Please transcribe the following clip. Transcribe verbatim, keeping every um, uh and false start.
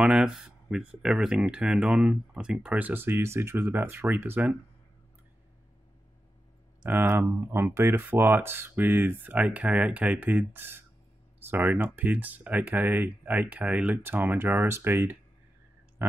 I N A V with everything turned on, I think processor usage was about three percent. Um, on Betaflight with eight K, eight K P I Ds, sorry, not P I Ds, eight K, eight K loop time and gyro speed.